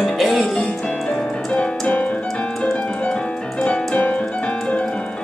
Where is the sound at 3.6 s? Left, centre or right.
Left.